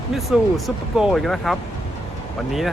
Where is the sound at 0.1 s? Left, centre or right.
Centre.